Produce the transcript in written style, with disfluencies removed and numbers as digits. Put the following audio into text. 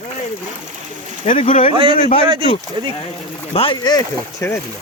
এদিক ঘুরো, এদিক ঘুরো, ভাই একটু। ভাই, এ ছেড়ে দিল।